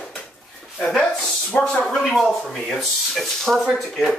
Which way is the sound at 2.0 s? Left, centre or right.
Centre.